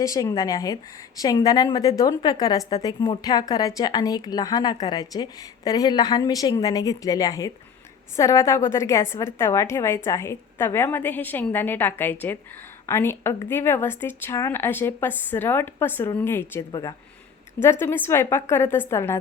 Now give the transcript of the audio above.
शेंगदाणे आहेत. शेंगदाण्यांमध्ये दोन प्रकार असतात, एक मोठ्या आकाराचे आणि एक लहान आकाराचे. तर हे लहान मी शेंगदाणे घेतलेले आहेत. सर्वात अगोदर गॅसवर तवा ठेवायचा आहे. तव्यामध्ये हे शेंगदाणे टाकायचेत आणि अगदी व्यवस्थित छान असे पसरट पसरून घ्यायचेत. बघा, जर तुम्ही स्वयंपाक करत असाल ना.